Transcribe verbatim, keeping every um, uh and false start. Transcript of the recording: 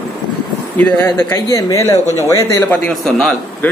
இதை இந்த கையை மேலே கொஞ்சம் உயர்த்தையில பார்த்தீங்கன்னு சொன்னால்.